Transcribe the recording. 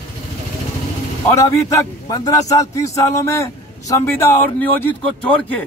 और अभी तक 15 साल 30 सालों में संविदा और नियोजित को छोड़ के।